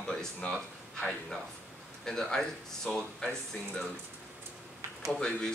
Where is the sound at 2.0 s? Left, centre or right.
Centre.